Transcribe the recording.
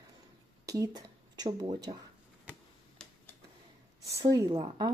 Кіт в чоботях. Сила.